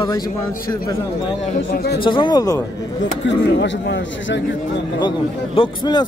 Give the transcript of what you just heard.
Necha so'm bo'ldi bu? 9 million. 9 million.